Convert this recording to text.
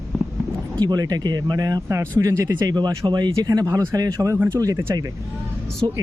কি বলে এটাকে, মানে আপনার সুইডেন যেতে চাইবে বা সবাই যেখানে ভালো স্যালারি সবাই ওখানে চলে যেতে চাইবে। সো।